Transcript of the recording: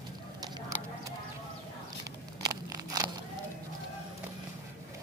(no speech)